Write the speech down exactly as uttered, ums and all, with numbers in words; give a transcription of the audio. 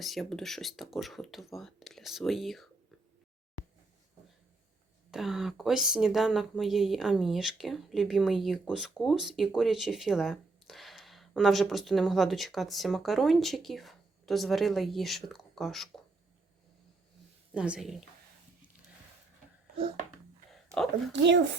Я буду щось також готувати для своїх. Так, ось сніданок моєї Амішки, любимий її кускус і куряче філе. Вона вже просто не могла дочекатися макарончиків, то зварила їй швидку кашку. На, заюнь. Оп.